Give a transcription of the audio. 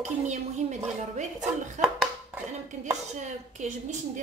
كمية مهمة ديال الربيع حتى الآخر. أنا ما كنديرش، كيعجبنيش ندير.